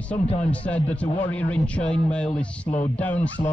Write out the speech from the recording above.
Sometimes said that a warrior in chainmail is slowed down slightly.